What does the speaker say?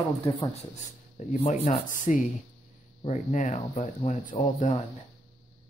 Differences that you might not see right now, but when it's all done.